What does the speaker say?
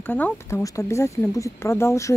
Канал, потому что обязательно будет продолжение.